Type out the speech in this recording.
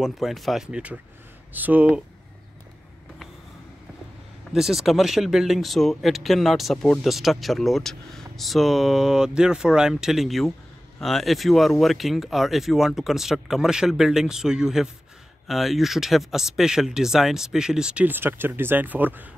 1.5 meter. So this is commercial building, so it cannot support the structure load. So therefore I'm telling you, if you are working or if you want to construct commercial buildings, so you should have a special design, especially steel structure design for